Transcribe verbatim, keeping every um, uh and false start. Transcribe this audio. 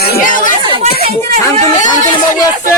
শান্তনু শান্তনু বাবু এসছে।